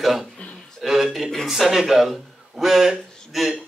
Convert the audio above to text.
In Senegal, where the